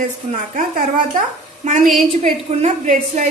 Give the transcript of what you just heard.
చేసుకున్నాక తర్వాత మనం వేయించి పెట్టుకున్న బ్రెడ్ స్లైస్.